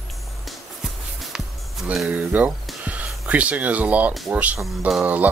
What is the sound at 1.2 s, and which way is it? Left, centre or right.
Music, centre.